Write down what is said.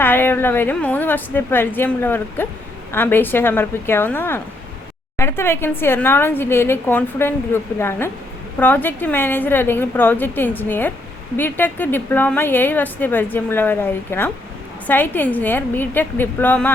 താഴെയുള്ളവരും 3 വർഷത്തെ പരിചയമുള്ളവർക്ക് അപേക്ഷ സമർപ്പിക്കാവുന്നതാണ്. അടുത്ത വേക്കൻസി എറണാകുളം ജില്ലയിലെ കോൺഫിഡൻറ്റ് ഗ്രൂപ്പിലാണ്. പ്രോജക്റ്റ് മാനേജർ അല്ലെങ്കിൽ project engineer, BTech, diploma, 7 വർഷത്തെ പരിചയമുള്ളവരായിരിക്കണം. Site engineer, BTech, diploma.